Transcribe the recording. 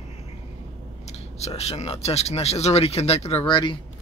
Searching the test connection. It's already connected already.